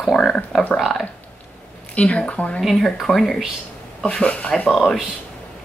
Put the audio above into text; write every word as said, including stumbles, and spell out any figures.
Corner of her eye. In her corner. In her corners of her eyeballs.